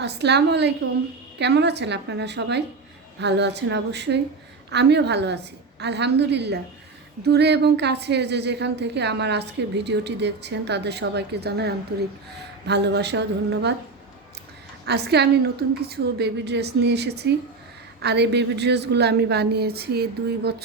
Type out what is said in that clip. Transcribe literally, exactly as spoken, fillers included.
আসসালামু আলাইকুম। কেমন আছেন আপনারা সবাই? ভালো আছেন অবশ্যই, আমিও ভালো আছি আলহামদুলিল্লাহ। দূরে এবং কাছে যে যেখান থেকে আমার আজকের ভিডিওটি দেখছেন তাদের সবাইকে জানাই আন্তরিক ভালোবাসা ও ধন্যবাদ। আজকে আমি নতুন কিছু বেবি ড্রেস নিয়ে এসেছি, আর এই বেবি ড্রেসগুলো আমি বানিয়েছি দুই বছর।